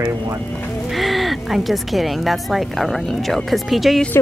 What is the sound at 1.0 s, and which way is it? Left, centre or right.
Speech, centre.